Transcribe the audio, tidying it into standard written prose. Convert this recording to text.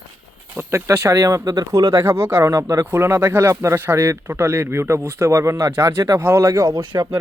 প্রত্যেকটা শাড়ি আমি আপনাদের খুলে দেখাবো, কারণ আপনারা খুলে না দেখালে আপনারা শাড়ির টোটালি ভিউটা বুঝতে পারবেন না। যার যেটা ভালো লাগে অবশ্যই আপনারা।